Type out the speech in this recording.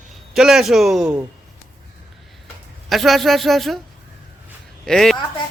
চলে আসো, আসো আসো আসো আসো। এই।